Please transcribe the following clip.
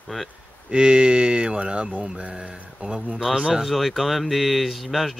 Ouais. Et voilà, bon ben, on va vous montrer ça. Normalement, vous aurez quand même des images.